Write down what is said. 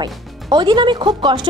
ওই দিন আমি খুব কষ্ট।